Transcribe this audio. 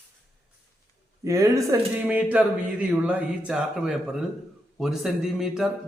7 centimetre വീതിയുള്ള ഈ chart പേപ്പറിൽ 1 സെന്റിമീറ്റർ,